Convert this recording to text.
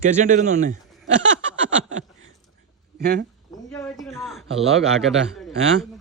നിസ്കരിച്ചോണ്ടിരുന്നു. അല്ലോ കാക്കട്ടെ. ഏ?